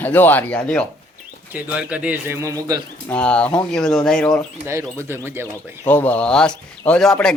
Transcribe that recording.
જો આર્યા લ્યો. જય દ્વારકાધીશ, જય માં મોગલ. હા, શું કે બધું દાયરો? દાયરો બધો મજામાં ભાઈ. તો બસ, હવે જો આપણે.